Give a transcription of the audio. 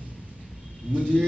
मुझे।